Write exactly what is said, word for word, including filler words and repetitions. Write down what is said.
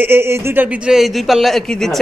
এই দুইটার ভিতরে এই দুই পাল্লা কি দিচ্ছে?